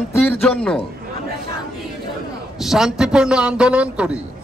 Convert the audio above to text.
শান্তির জন্য শান্তিপূর্ণ আন্দোলন করি।